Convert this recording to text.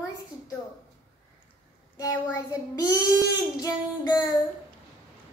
Mosquito. There was a big jungle.